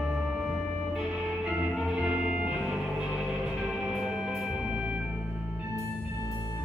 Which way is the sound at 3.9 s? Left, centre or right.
Centre.